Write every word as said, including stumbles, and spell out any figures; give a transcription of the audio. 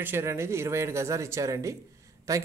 Share అనేది ఇరవై ఏడు గజాలు ఇచ్చారండి. Thank.